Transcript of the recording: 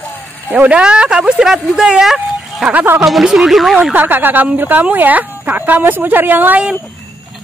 Ya udah, kamu istirahat juga ya. Kakak taruh kamu di sini dulu, ntar kakak ambil kamu ya. Kakak masih mau cari yang lain.